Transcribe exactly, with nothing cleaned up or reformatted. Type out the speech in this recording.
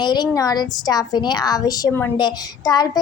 Mailing knowledge സ്റ്റാഫിനെ ആവശ്യമുണ്ട്. താൽപ്പ.